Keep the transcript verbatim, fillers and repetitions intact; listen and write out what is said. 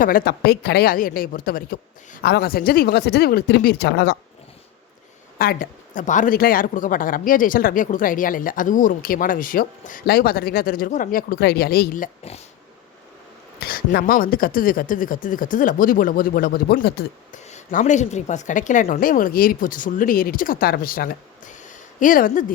மேலே தப்பே கிடையாது என்னை பொறுத்த வரைக்கும். அவங்க செஞ்சது இவங்க செஞ்சது இவங்களுக்கு திரும்பிடுச்சு, அவ்வளோதான். அண்ட் பார்வதிக்கெலாம் யாரும் கொடுக்க மாட்டாங்க. ரம்யா ஜெயிச்சால் ரம்யா கொடுக்குற ஐடியாவில் இல்லை. அதுவும் ஒரு முக்கியமான விஷயம். லைவ் பார்த்துருந்தீங்கன்னா தெரிஞ்சிருக்கும், ரம்யா கொடுக்குற ஐடியாலே இல்லை. இந்த அம்மா வந்து கத்துது கத்துது கத்துது கத்துது, லபோதி போ லபோதி போ லபோதி போன்னு கத்துது. Nomination free pass கிடைக்கலன்னொடனே இவங்களுக்கு ஏறி போச்சு, சொல்லுன்னு ஏறிடுச்சு, கத்த ஆரம்பிச்சிட்டாங்க. இதில் வந்து.